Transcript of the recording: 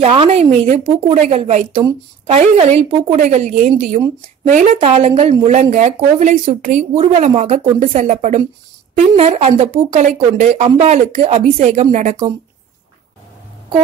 யானை மீது பூக்கூடைகள் வைத்தும் கைகளில் பூக்கூடைகள் ஏந்தியும் மேளதாளங்கள் முழங்க கோவிலை சுற்றி ஊர்வலமாக கொண்டு செல்லப்படும். பின்னர் அந்த பூக்களை கொண்டு அம்பாளுக்கு அபிஷேகம் நடக்கும்.